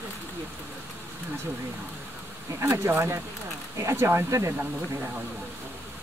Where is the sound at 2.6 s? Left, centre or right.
Right.